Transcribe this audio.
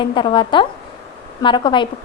తర్వాత మరొక వైపు.